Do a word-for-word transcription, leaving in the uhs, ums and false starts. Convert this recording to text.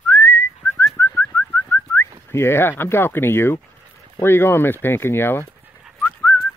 Yeah, I'm talking to you. Where are you going, Miss Pink and Yellow?